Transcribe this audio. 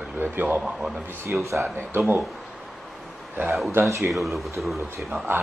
လွယ်ပြောမှာပေါ့နော်။ ပစ္စည်းဥစ္စာနဲ့ သို့မဟုတ် ဦးသန်းရွှေတို့လို သူတို့လိုဆိုရင်တော့ အာ